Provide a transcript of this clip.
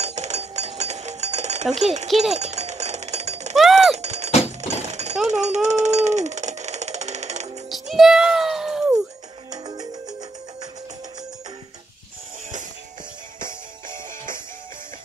No, get it, get it. Ah! No, no, no. No!